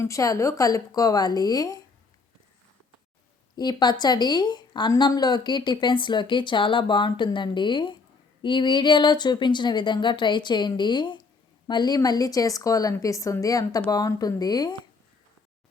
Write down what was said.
నిమిషాలు కలుపుకోవాలి. ఈ పచ్చడి అన్నంలోకి, టిఫిన్స్లోకి చాలా బాగుంటుందండి. ఈ వీడియోలో చూపించిన విధంగా ట్రై చేయండి. మళ్ళీ మళ్ళీ చేసుకోవాలనిపిస్తుంది, అంత బాగుంటుంది.